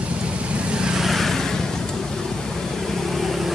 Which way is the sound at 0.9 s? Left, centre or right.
Centre.